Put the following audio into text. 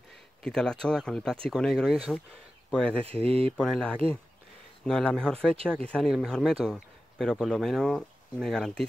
quitarlas todas con el plástico negro y eso, pues decidí ponerlas aquí. No es la mejor fecha, quizá ni el mejor método, pero por lo menos me garantiza.